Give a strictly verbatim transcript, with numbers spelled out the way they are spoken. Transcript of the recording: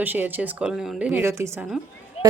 Share చేసుకోవాలని ఉండి video తీశాను.